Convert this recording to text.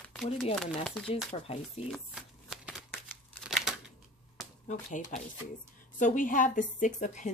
What are the other messages for Pisces? Okay, Pisces. So we have the Six of